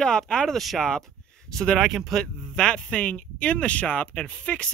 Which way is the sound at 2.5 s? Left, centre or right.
Centre.